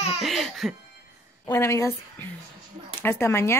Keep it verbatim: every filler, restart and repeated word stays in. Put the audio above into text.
Bueno, amigas, hasta mañana.